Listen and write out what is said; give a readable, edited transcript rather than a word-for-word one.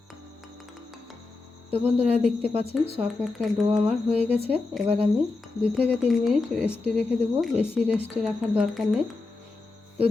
তো বন্ধুরা দেখতে পাচ্ছেন সব একটা ডো আমার হয়ে গেছে। এবার আমি 2 থেকে 3 মিনিট রেস্টে রেখে দেবো, বেশি রেস্টে রাখার দরকার নেই। তো।